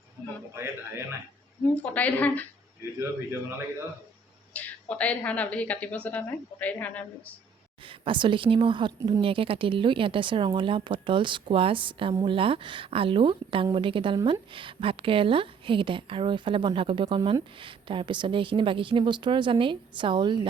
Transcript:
কটাৰী ধাৰে নাই। কটাৰী ধাৰ। ইউটিউবৰ ভিডিঅ' বনালে কেতিয়াবা। কটাৰী ধাৰ নাই বুলি, সি কাটিব জনা নাই, কটাৰী ধাৰ নাই বুলি কৈছে। পাচলিখিনি মই ধুনীয়াকৈ কাটি দিলোঁ। ইয়াতে আছে ৰঙালাও, পটল, স্কোৱাচ, মূলা, আলু, দাংবডি কেইডালমান, ভাতকেৰেলা, সেইকেইটাই। আৰু এইফালে বন্ধাকবি অকণমান। তাৰপিছতে এইখিনি বাকীখিনি বস্তু আৰু জানেই, চাউল।